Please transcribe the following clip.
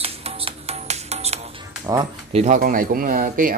Đó, thì thôi con này cũng cái.